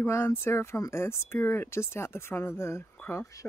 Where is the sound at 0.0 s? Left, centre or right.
Left.